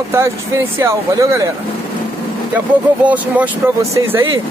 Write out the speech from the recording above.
Montagem diferencial, valeu, galera? Daqui a pouco eu volto e mostro pra vocês aí.